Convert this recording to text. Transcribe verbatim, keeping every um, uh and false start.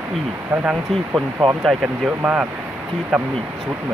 อีกทั้งๆที่คนพร้อมใจกันเยอะมากที่ตำหนิชุดเหมือน